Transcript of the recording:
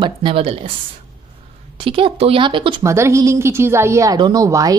But nevertheless ठीक है। तो यहाँ पे कुछ मदर हीलिंग की चीज आई है, I don't know why.